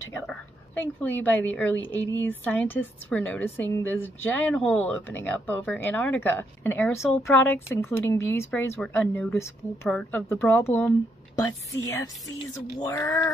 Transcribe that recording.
together. Thankfully, by the early 80s, scientists were noticing this giant hole opening up over Antarctica, and aerosol products, including beauty sprays, were a noticeable part of the problem. But CFCs were!